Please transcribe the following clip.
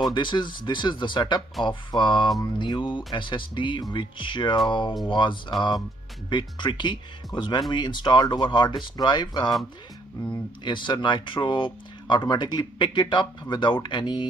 So this is the setup of new SSD, which was a bit tricky because when we installed our hard disk drive, Acer Nitro automatically picked it up without any